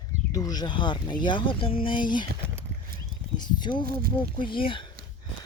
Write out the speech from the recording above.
Дуже гарна ягода в неї. І з цього боку є.